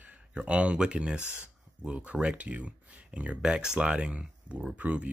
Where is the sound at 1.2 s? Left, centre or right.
Left.